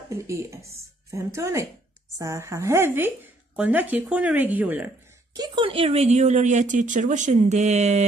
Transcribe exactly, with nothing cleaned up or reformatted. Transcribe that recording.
ال es. فهمتوني؟ صح. هذه قلنا كي يكون regular. كي يكون irregular يا teacher واش ندير؟